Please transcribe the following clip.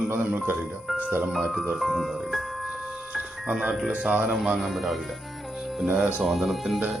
നമ്മൾക്കറിയില്ല, സ്ഥലം മാറ്റി തുറക്കുന്നുണ്ടോ അറിയില്ല. ആ നാട്ടിൽ സാധനം വാങ്ങാൻ ഒരാളില്ല. പിന്നെ സ്വാതന്ത്ര്യത്തിന്റെ